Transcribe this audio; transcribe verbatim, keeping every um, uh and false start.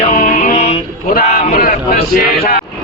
ఉదామృతస్యేష.